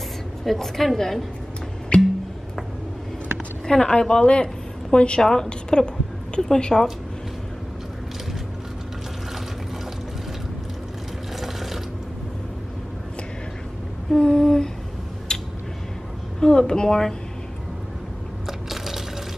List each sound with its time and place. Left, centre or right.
0.5 s a woman's voice: centre
1.9 s music: left
3.6 s a woman's voice: centre
5.2 s a woman's voice: centre
11.3 s mechanisms: centre
14.1 s humming: centre
15.3 s a sound: centre
18.7 s liquid: centre